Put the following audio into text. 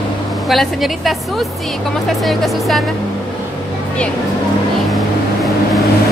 Con la señorita Susi. ¿Cómo está, señorita Susana? Bien.